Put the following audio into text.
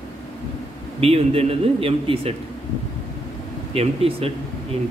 B வந்து என்னது? Empty set. Empty set.